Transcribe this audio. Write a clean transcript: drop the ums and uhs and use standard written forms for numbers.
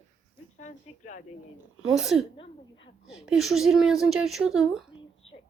Lütfen tekrar deneyin. Nasıl? The number you have called. 520 yazınca açıyordu bu. Please check.